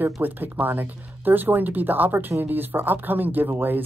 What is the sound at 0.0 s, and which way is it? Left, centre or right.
Speech, right.